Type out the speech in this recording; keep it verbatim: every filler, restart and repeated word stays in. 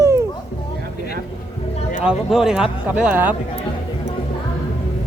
เอาเพื่อนสวัสดีครับ กลับไปก่อนนะครับ